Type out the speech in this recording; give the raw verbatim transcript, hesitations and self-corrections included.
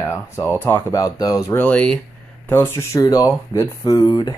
Yeah, so I'll talk about those really. Toaster strudel, good food.